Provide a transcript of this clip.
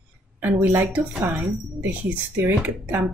And we like to find the hysteric